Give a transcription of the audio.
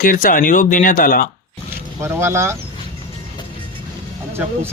अखेरचा निरोप देण्यात आला. परवाला आमच्या.